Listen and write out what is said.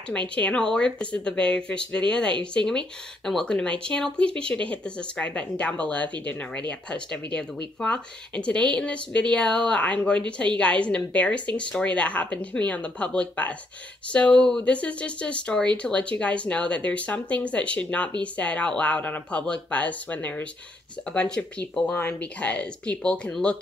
To my channel, or if this is the very first video that you're seeing of me, then welcome to my channel. Please be sure to hit the subscribe button down below if you didn't already. I post every day of the week for all. And today in this video, I'm going to tell you guys an embarrassing story that happened to me on the public bus. So this is just a story to let you guys know that there's some things that should not be said out loud on a public bus when there's a bunch of people on, because people can look